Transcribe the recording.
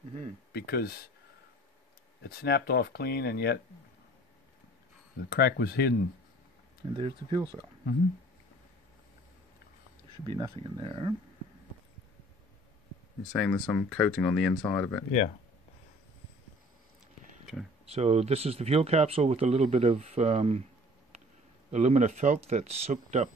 Because it snapped off clean and yet the crack was hidden. And there's the fuel cell. There should be nothing in there. You're saying there's some coating on the inside of it? Yeah. Okay. So this is the fuel capsule with a little bit of alumina felt that soaked up.